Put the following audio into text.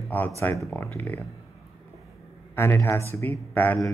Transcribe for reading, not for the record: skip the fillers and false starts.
outside the boundary layer. And it has to be parallel